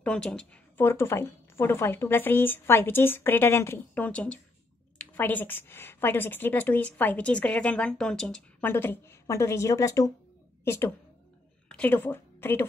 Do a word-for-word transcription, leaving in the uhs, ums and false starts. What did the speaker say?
Don't change. four to five, four to five, two plus three is five, which is greater than three. Don't change. five to six, five to six, three plus two is five, which is greater than one. Don't change. one to three, one to three, zero plus two is two. three to four, three to